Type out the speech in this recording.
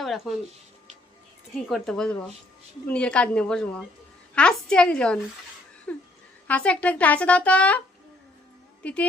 আবার এখন করতে বসবো, নিজের কাজ নিয়ে বসবো। হাসছে একজন, হাসে, একটু একটু হাসে দাও তো তিতি।